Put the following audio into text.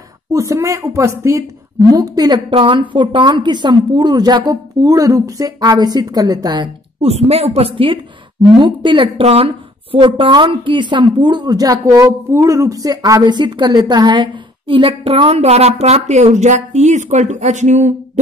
उसमें उपस्थित मुक्त इलेक्ट्रॉन फोटॉन की संपूर्ण ऊर्जा को पूर्ण रूप से आवेशित कर लेता है। उसमें उपस्थित मुक्त इलेक्ट्रॉन फोटॉन की संपूर्ण ऊर्जा को पूर्ण रूप से आवेशित कर लेता है। इलेक्ट्रॉन द्वारा प्राप्त यह ऊर्जा E = h nu।